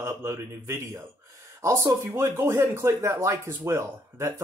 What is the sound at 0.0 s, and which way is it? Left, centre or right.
Speech, right.